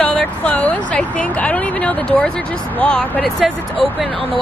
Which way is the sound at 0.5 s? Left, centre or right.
Centre.